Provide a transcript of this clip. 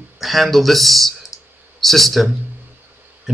Handle this system.